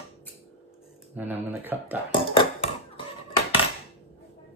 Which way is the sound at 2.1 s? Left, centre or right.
Left.